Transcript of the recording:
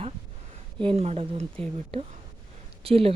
ಏನು ಮಾಡೋದು ಅಂತೇಳ್ಬಿಟ್ಟು ಚೀಲಗಳು.